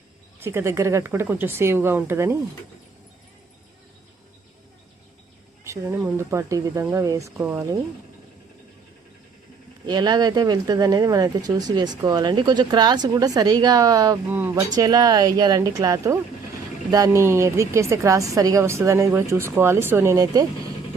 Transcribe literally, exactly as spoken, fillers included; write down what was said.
చిక్క దగ్గర కట్టుకుంటే కొంచెం సేవ్గా ఉంటుందని. చూడండి, ముందు పార్ట్ ఈ విధంగా వేసుకోవాలి. ఎలాగైతే వెళ్తుంది అనేది మనమైతే చూసి వేసుకోవాలండి. కొంచెం క్రాస్ కూడా సరిగా వచ్చేలా వేయాలండి క్లాత్. దాన్ని ఎర్రిక్కేస్తే క్రాస్ సరిగా వస్తుంది అనేది కూడా చూసుకోవాలి. సో నేనైతే.